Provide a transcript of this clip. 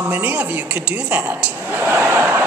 Many of you could do that.